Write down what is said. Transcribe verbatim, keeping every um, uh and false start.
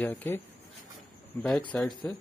जाके back side से।